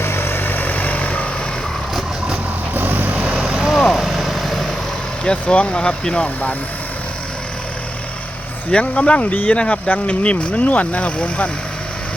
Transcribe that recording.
โอ้ เกียร์สองแล้วครับพี่น้องบาน เสียงกำลังดีนะครับ ดังนิ่มๆนวลๆนะครับผมคัน